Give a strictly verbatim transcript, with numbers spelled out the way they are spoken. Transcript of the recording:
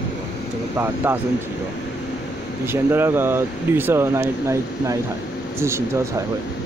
这个大大升级哦，以前的那个绿色的那一那一那一台自行车彩绘。